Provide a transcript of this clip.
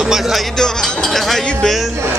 How you doing? How you been?